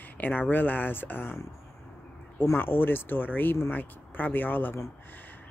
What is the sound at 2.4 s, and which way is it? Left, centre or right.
Speech, left.